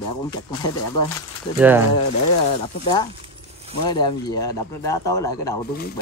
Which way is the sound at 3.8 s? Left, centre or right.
Centre.